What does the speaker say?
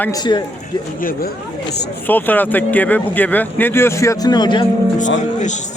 Hangisi? Gebe. Sol taraftaki gebe, bu gebe. Ne diyor, fiyatı ne hocam? 145.